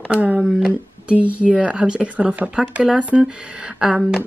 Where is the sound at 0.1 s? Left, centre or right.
Centre.